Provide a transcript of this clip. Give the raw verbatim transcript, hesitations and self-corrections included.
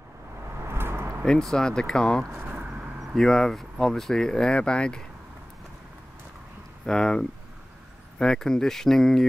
Inside the car you have obviously airbag, um, air conditioning.